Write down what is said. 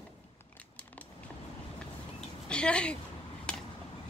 No.